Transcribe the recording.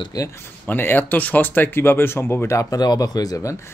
মানে এত সস্তায় কিভাবে সম্ভব এটা আপনারা অবাক হয়ে যাবেন।